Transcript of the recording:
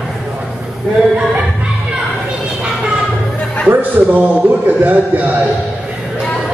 Okay. First of all, look at that guy.